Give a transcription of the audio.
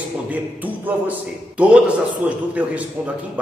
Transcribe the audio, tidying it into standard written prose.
Responder tudo a você. Todas as suas dúvidas eu respondo aqui embaixo.